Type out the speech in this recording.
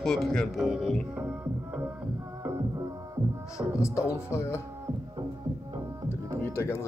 Polkernbohrung. Schöner Downfire. Der vibriert der ganze